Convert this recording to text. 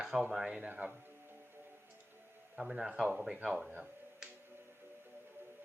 เข้าไหมนะครับ ถ้าไม่น่าเข้าก็ไม่เข้านะครับ